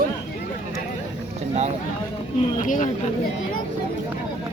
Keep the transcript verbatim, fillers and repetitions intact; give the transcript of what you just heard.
मागे.